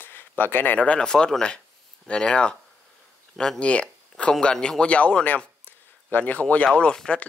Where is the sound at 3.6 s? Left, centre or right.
Centre.